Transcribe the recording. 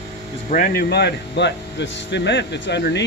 It's brand new mud, but the cement that's underneath.